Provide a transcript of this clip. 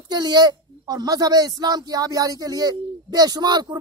के लिए और मज़हब इस्लाम की आबियारी के लिए बेशुमार।